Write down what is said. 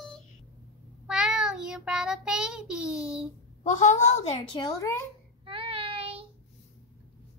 Wow, you brought a baby. Well, hello there, children. Hi.